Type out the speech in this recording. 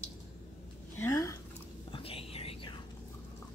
Yeah? Okay, here you go.